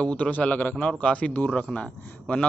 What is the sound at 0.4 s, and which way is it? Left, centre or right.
Speech, left.